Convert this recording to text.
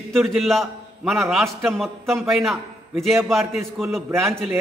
చిత్తూరు జిల్లా మన రాష్ట్రం మొత్తం పైన విజయభారతి స్కూళ్ళు బ్రాంచులు.